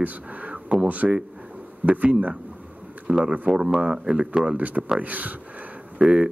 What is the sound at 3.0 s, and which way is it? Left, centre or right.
Speech, right.